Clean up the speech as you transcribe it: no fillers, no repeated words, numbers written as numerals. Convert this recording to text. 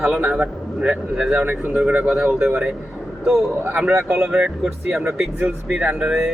ভালো না, বাট রেজা অনেক সুন্দর করে কথা বলতে পারে। তো আমরা কোলাবোরেট করছি, আমরা পিক্সেলস বির আন্ডারে।